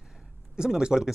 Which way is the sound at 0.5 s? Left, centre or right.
Centre.